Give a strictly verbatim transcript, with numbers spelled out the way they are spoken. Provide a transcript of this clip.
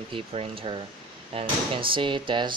P printer, and you can see that.